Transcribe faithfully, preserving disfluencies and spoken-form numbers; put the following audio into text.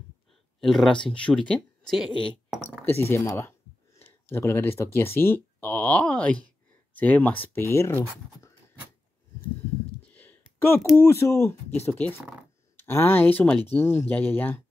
El Rasen Shuriken. Sí, creo que así se llamaba. Vamos a colocar esto aquí así. ¡Ay! Se ve más perro. ¡Kakuzu! ¿Y esto qué es? Ah, es su maletín. Ya, ya, ya.